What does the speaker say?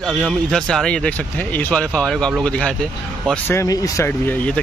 अभी हम इधर से आ रहे हैं, ये देख सकते हैं इस वाले फव्वारे को आप लोगों को दिखाए थे, और सेम ही इस साइड भी है, ये देख।